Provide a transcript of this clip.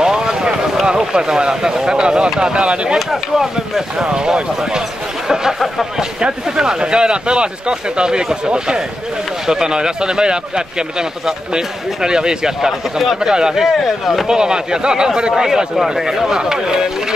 Tää on upeeta meillä. Tätä pelataan täällä niinku. Käytte se pelailemaan? Me käydään pelaa siis 2 kertaa viikossa. Tässä on ne meidän jätkiä, mitä me niin 4-5 jätkää. Me käydään siis Polomäentie. Tää on Tampereen kansalaisurheilu.